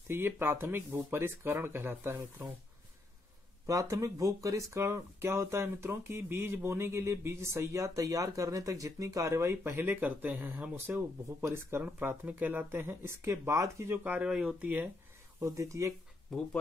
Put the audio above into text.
तो ये प्राथमिक भूपरिष्करण कहलाता है मित्रों। प्राथमिक भूपरिष्करण क्या होता है मित्रों कि बीज बोने के लिए बीज सैया तैयार करने तक जितनी कार्रवाई पहले करते हैं हम उसे भूपरिष्करण प्राथमिक कहलाते हैं। इसके बाद की जो कार्रवाई होती है वो द्वितीयक।